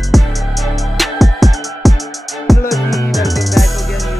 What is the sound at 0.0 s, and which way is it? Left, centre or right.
Music, centre.